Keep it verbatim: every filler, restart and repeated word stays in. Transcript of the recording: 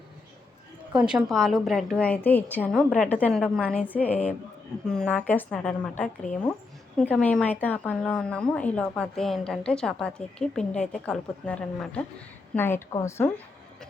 కొంచెం పాలు బ్రెడ్ అయితే ఇచ్చాను. బ్రెడ్ తినడం మానేసి నాకేస్తున్నాడు అనమాట క్రీము. ఇంకా మేమైతే ఆ పనిలో ఉన్నాము. ఈ లోపు అత్తయ్య ఏంటంటే చపాతీకి పిండి అయితే కలుపుతున్నారనమాట నైట్ కోసం.